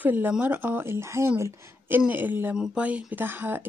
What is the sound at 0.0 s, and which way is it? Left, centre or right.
Speech, right.